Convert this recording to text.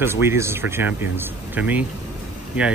Says Wheaties is for champions. To me, yeah,